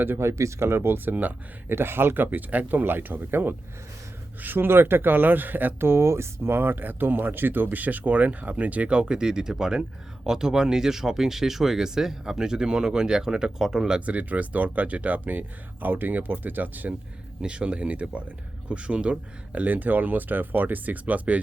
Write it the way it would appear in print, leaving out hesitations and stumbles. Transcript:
যে ভাই peach colour বলছেন না, এটা হালকা পিচ, একদম লাইট হবে, কেমন? সুন্দর একটা কালার, এত স্মার্ট, এত মার্জিত, বিশ্বাস করেন আপনি যে কাউকে দিয়ে দিতে পারেন। অথবা নিজের শপিং শেষ হয়ে গেছে, আপনি যদি মনে করেন যে এখন একটা cotton luxury dress দরকার যেটা আপনি আউটিংয়ে পরতে চাচ্ছেন, নিঃসন্দেহে নিতে পারেন। খুব সুন্দর, লেন্থে অলমোস্ট 46+ পেয়ে।